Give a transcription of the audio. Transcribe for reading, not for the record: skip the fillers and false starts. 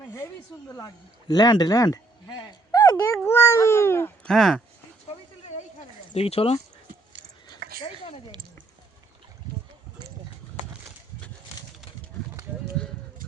Heavy সুন্দর লাগছে। Land land. হ্যাঁ। হ্যাঁ, দেখি চলো। এইখানে দেখবো।